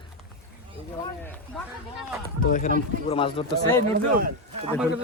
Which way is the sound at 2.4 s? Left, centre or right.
Left.